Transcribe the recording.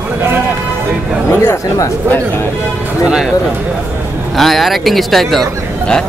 Cinema? ಹಾಂ, ಯಾರ acting ಇಷ್ಟ ಆಯಿತು?